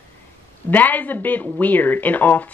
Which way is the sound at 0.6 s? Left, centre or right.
Left.